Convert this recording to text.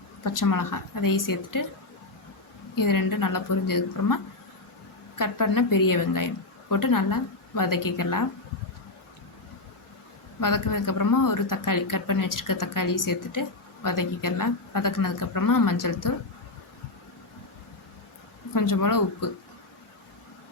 பச்சை மிளகா அதையும் சேர்த்துட்டு இது ரெண்டும் நல்லா பொரிஞ்சதுக்கப்புறமா கட் பண்ண பெரிய வெங்காயம் போட்டு நல்லா வதக்கிக்கலாம். வதக்குனதுக்கப்புறமா ஒரு தக்காளி கட் பண்ணி வச்சுருக்க தக்காளியை சேர்த்துட்டு வதக்கிக்கலாம். வதக்குனதுக்கப்புறமா மஞ்சள் தூள், கொஞ்சம் போல் உப்பு.